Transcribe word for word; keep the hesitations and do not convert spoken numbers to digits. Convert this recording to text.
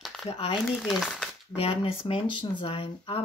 Für einige werden es Menschen sein, aber